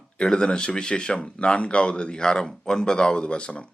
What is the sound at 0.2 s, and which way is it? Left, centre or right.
Speech, centre.